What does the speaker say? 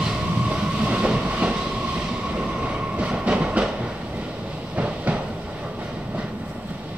(no speech)